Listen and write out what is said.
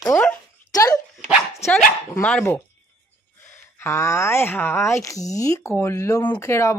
ও চল চল, মারবো। হায় হায়, কি করলো মুখের।